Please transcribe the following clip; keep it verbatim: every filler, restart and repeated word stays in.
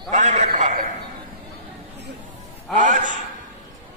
कायम रखा है। आज।